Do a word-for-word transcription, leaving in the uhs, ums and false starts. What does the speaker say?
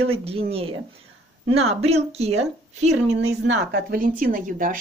Длиннее. На брелке фирменный знак от Валентина Юдашкина.